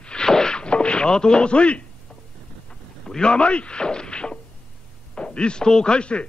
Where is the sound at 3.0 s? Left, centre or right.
Left.